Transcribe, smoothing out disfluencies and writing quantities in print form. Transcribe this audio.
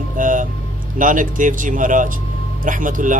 Nanak Dev Ji Maharaj, Rahmatullah.